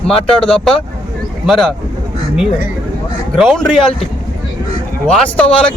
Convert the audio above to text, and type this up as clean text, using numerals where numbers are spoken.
మాట్లాడు తప్ప మరి నీ గ్రౌండ్ రియాలిటీ వాస్తవాలకు.